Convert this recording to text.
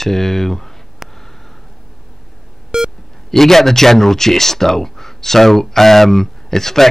2. You get the general gist though. So it's